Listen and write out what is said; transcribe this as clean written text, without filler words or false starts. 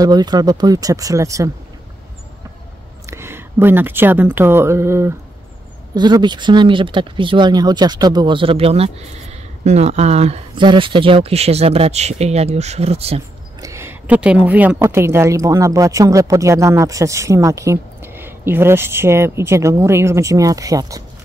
Albo jutro, albo pojutrze przylecę. Bo jednak chciałabym to zrobić przynajmniej, żeby tak wizualnie chociaż to było zrobione. No a za resztę działki się zabrać, jak już wrócę. Tutaj mówiłam o tej dali, bo ona była ciągle podjadana przez ślimaki i wreszcie idzie do góry i już będzie miała kwiat.